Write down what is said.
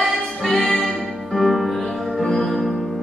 Spin, let her run.